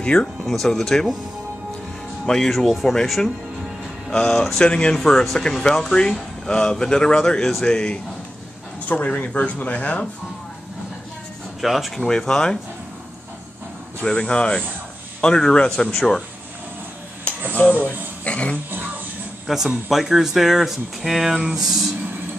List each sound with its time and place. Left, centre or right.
0.0 s speech: centre
0.5 s speech: centre
2.2 s speech: centre
5.0 s speech: centre
5.4 s speech: centre
8.8 s speech: left
11.6 s speech: centre
12.1 s speech: centre
14.0 s speech: centre
17.6 s speech: left
18.2 s a sound: left
19.4 s speech: centre